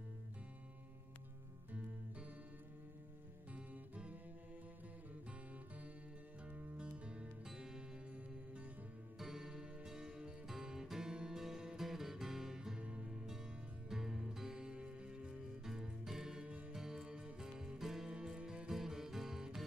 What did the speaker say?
(no speech)